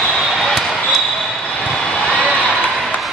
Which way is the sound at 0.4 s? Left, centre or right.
Centre.